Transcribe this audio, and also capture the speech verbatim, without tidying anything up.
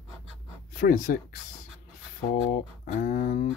Three and six, four and